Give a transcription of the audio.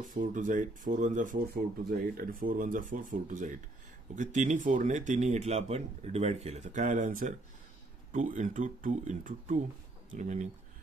4 2 जा 8, 4 1 जा 4, 4 2 जा 8 आणि 4 1 जा 4, 4 2 जा 8. ओके, तिन्ही फोरने तिन्ही एटला आपण डिवाइड केलं तर काय आलं answer? 2 into 2 into 2 remaining.